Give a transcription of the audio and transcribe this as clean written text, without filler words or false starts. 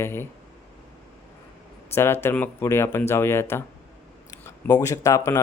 आहे. चला तर मग पुढे आपण जाऊया. आता बघू शकता आपण.